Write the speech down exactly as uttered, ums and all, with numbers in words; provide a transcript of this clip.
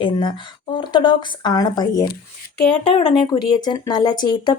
എന്ന്. ഓർത്തഡോക്സ് ആണ് പയ്യൻ. കേട്ടയുടനെ കുര്യച്ചൻ നല്ല ചീത്ത.